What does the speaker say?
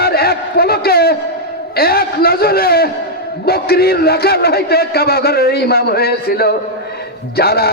এক পলকে এক নজরে বকরির রাখাল হইতে কাবা ঘরের ইমাম হয়েছিল। যারা।